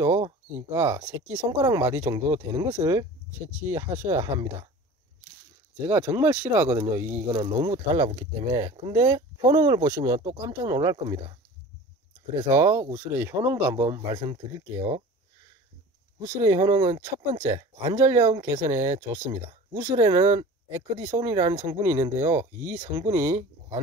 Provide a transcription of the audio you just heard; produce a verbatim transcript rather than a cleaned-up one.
그러니까 새끼 손가락 마디 정도 되는 것을 채취하셔야 합니다. 제가 정말 싫어하거든요. 이거는 너무 달라붙기 때문에. 근데 효능을 보시면 또 깜짝 놀랄 겁니다. 그래서 우슬의 효능도 한번 말씀드릴게요. 우슬의 효능은 첫 번째, 관절염 개선에 좋습니다. 우슬에는 에크디손이라는 성분이 있는데요. 이 성분이